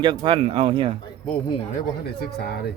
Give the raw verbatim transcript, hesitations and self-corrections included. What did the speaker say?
จักพันเอาเฮีย บ่ฮู้เลยบ่ทันได้ศึกษาเลย